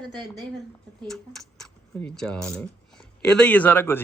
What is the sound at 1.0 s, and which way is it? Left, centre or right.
Speech, centre.